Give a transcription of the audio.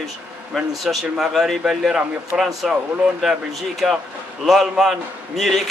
ما ننساش المغاربة اللي راهم في فرنسا، هولندا، بلجيكا، الألمان، أمريكا.